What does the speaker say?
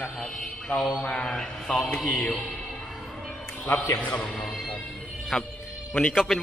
นะครับ เรามาซ้อมพิธี รับเข็มให้กับน้องๆครับ ครับ วันนี้ก็เป็น